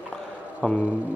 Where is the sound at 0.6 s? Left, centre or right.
Centre.